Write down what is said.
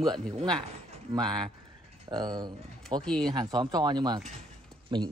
Mượn thì cũng ngại mà có khi hàng xóm cho nhưng mà mình.